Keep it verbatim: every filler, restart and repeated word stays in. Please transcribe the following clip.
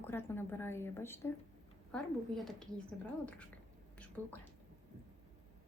Акуратно набираю я, бачите, фарбу, я так її забрала трошки, щоб було акуратно.